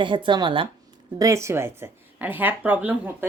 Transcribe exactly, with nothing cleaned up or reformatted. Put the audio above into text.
ह्याचं मला ड्रेस शिवायचा आहे आणि ह्यात प्रॉब्लेम होतो.